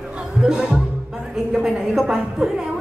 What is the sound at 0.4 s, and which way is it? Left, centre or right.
Speech, centre.